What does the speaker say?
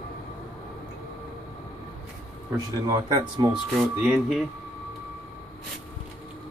Push it in like that, small screw at the end here.